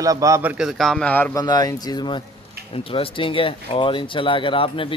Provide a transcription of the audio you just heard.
बाबरकत काम है, हर बंदा इन चीज़ में इंटरेस्टिंग है। और इंशाल्लाह अगर आपने भी।